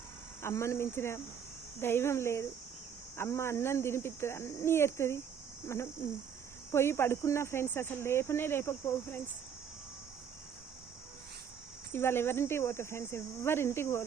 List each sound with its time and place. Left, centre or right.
0.4 s speech: left
11.9 s speech: left